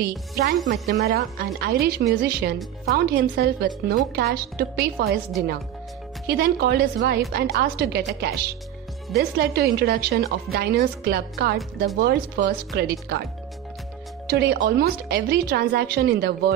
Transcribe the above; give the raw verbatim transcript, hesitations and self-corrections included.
Frank McNamara, an Irish musician, found himself with no cash to pay for his dinner. He then called his wife and asked to get a cash. This led to introduction of Diners Club Card, the world's first credit card. Today, almost every transaction in the world